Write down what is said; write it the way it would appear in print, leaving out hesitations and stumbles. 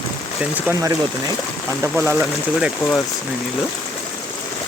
తెంచుకొని మరీ పోతున్నాయి. పంట పొలాల నుంచి కూడా ఎక్కువగా వస్తున్నాయి నీళ్ళు.